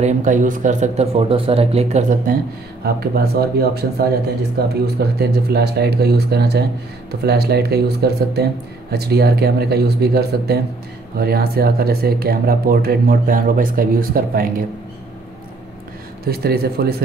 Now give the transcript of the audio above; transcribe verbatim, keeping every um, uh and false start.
Frame का use कर सकते हैं, फोटोज़ वगैरह क्लिक कर सकते हैं। आपके पास और भी ऑप्शंस आ जाते हैं जिसका आप यूज़ कर सकते हैं। जब फ्लैश लाइट का यूज़ करना चाहें तो फ्लैश लाइट का यूज़ कर सकते हैं, H D R कैमरे का यूज़ भी कर सकते हैं और यहाँ से आकर जैसे camera portrait mode panorama इसका भी यूज़ कर पाएंगे। तो इस तरह से फुल।